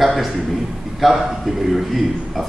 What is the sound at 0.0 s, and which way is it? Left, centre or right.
A man's voice, centre.